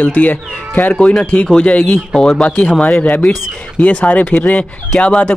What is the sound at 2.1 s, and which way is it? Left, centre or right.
Speech, centre.